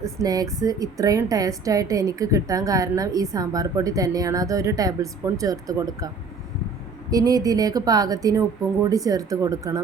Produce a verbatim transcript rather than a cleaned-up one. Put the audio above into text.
Snacks ഇത്രയും ടേസ്റ്റായിട്ട് എനിക്ക് കിട്ടാൻ കാരണം ഈ സാമ്പാർ പൊടി തന്നെയാണ്. അതൊരു ടേബിൾ സ്പൂൺ ചേർത്ത് കൊടുക്കാം. ഇനി ഇതിലേക്ക് പാകത്തിന് ഉപ്പും കൂടി ചേർത്ത് കൊടുക്കണം.